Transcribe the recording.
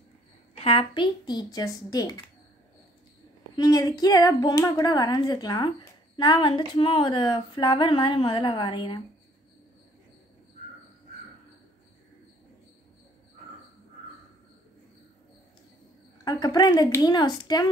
Happy teachers day. நீங்கள் இது கீழே ஏதாவது பொம்மை கூட வரைஞ்சிருக்கலாம். நான் வந்து சும்மா ஒரு ஃப்ளவர் மாதிரி முதல்ல வரைகிறேன். அதுக்கப்புறம் இந்த க்ரீன் ஹவுஸ் stem.